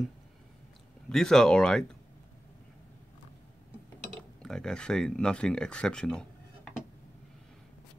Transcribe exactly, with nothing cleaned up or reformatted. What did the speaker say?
These are all right. Like I say, nothing exceptional.